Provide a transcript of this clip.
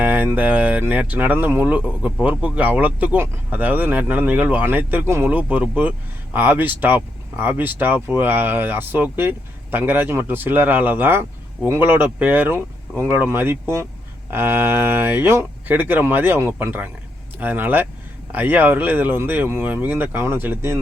இந்த நேற்று நடந்த முழு பொறுப்புக்கு அவ்வளோத்துக்கும், அதாவது நேற்று நடந்த நிகழ்வு அனைத்திற்கும் முழு பொறுப்பு ஆபீஸ் ஸ்டாஃப் அசோக்கு, தங்கராஜ் மற்றும் சிலரால் தான் உங்களோட பேரும் உங்களோட மதிப்பும் கெடுக்கிற மாதிரி அவங்க பண்ணுறாங்க. அதனால் ஐயா அவர்கள் இதில் வந்து மிகுந்த கவனம் செலுத்தி.